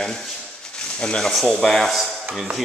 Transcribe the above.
And then a full bath in here.